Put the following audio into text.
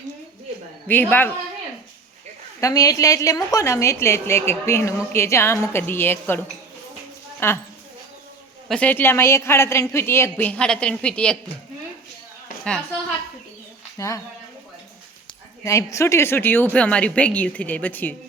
20 બાવ. તમે એટલે એટલે મૂકો ને, અમે એટલે એટલે એક એક ભીનું મૂકીએ. જ્યાં આ મૂકી દઈએ એક કડું. હા, બસ એટલે આમાં એક 3.5 ફીટ એક ભી, 3.5 ફીટ એક ભી. હા. હા, અહીં છૂટ્યું છૂટ્યું ઊભે અમારી ભેગી થઈ જાય બધી.